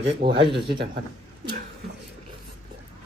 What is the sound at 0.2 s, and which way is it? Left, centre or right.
Speech, centre.